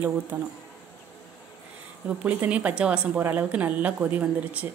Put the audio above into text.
ஊற்றணும். இப்போ புளி தண்ணியும் பச்சை வாசம் போகிற அளவுக்கு நல்லா கொதி வந்துருச்சு.